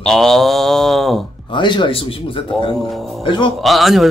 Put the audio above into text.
아. 1시간 있으면 신문 세탁 되는 거야. 해줘? 아, 아니요.